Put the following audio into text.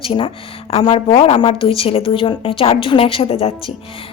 না, আমার বর, আমার দুই ছেলে, দুইজন, চারজন একসাথে যাচ্ছি।